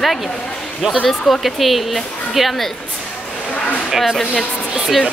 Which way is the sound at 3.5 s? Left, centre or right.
Left.